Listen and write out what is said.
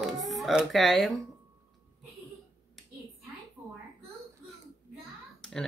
Okay. It's time for And